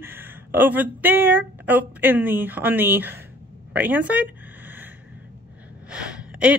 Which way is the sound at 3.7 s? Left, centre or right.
Centre.